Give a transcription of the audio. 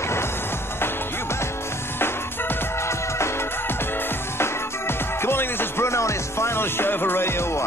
You bet. Good morning, this is Bruno on his final show for Radio 1.